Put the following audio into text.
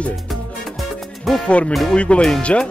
Bu formülü uygulayınca